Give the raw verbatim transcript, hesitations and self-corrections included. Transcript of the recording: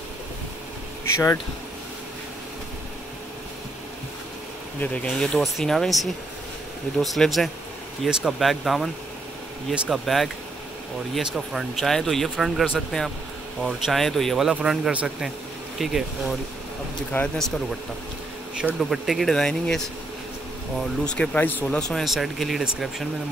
Shirt ये देखें, ये दो आस्तीन आ गई इसकी, ये दो स्लीव्स हैं, ये इसका बैक दामन, ये इसका बैक और ये इसका फ्रंट। चाहे तो ये फ्रंट कर सकते हैं आप और चाहे तो ये वाला फ्रंट कर सकते हैं, ठीक है। और अब दिखा देते हैं इसका दुपट्टा। शर्ट दुपट्टे की डिज़ाइनिंग है इस, और लूज़ के प्राइस सोलह सौ है। सेट के लिए डिस्क्रिप्शन में।